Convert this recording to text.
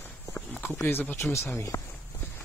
I kupię i zobaczymy sami.